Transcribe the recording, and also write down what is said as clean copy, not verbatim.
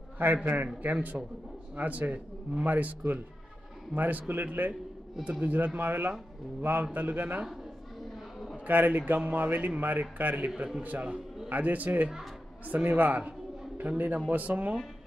હાય friend, કેમ છો? આ છે મારી સ્કૂલ. મારી સ્કૂલ એટલે ઉત્તર ગુજરાતમાં આવેલા વાવ તાલુકાના કારેલી ગામમાં આવેલી મારી કારેલી પ્રાથમિક શાળા. આજે છે શનિવાર, ઠંડીના મોસમમાં.